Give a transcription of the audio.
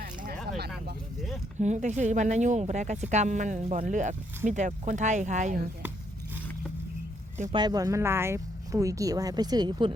แต่ซื้ออยู่บ้านนายูงบ่ได้ กสิกรรมมันบ่อนเลือก มีแต่คนไทยขายอยู่ จึงไปบ่อนมันหลาย ปู่อีกิว่าให้ไปซื้ออยู่พุ้น